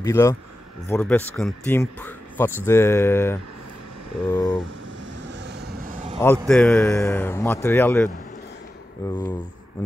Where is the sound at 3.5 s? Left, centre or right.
Right.